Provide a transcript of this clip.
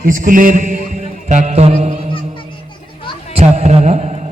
স্কুলের প্রাক্তন ছাত্ররা।